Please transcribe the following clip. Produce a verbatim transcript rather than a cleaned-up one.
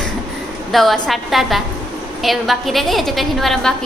દવા છાંટતા હતા. એ બાકી રહી ગઈ છે, કઈ વાળા બાકી.